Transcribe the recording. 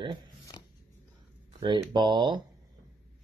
Great Ball.